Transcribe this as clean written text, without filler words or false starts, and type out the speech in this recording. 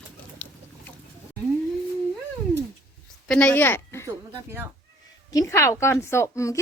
เป็นไงเอื้อย สุกมันกันพี่น้อง กินข้าวก่อนสม.